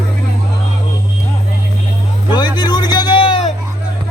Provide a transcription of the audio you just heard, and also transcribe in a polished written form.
রোহিতের উড় গেলে।